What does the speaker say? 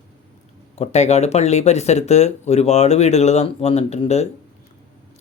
കൊട്ടേക്കാട് പള്ളി പരിസരത്ത് ഒരുപാട് വീടുകൾ വന്നിട്ടുണ്ട്.